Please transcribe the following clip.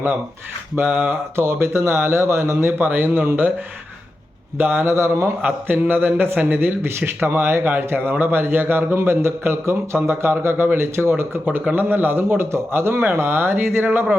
തോബിത്ത് 4:11 പറയുന്നുണ്ട്, ദാനധർമ്മം അത്യുന്നതന്റെ സന്നിധിയിൽ വിശിഷ്ടമായ കാഴ്ചയാണ്. നമ്മുടെ പരിചയക്കാർക്കും ബന്ധുക്കൾക്കും സ്വന്തക്കാർക്കൊക്കെ വിളിച്ച് കൊടുക്കണമെന്നല്ല, അതും കൊടുത്തോ, അതും വേണം. ആ രീതിയിലുള്ള.